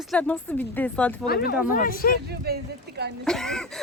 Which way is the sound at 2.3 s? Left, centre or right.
Right.